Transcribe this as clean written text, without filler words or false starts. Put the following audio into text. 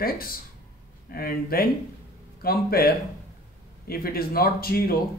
And then compare. If it is not 0,